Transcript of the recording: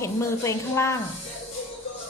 เห็นมือตัวเองข้างล่าง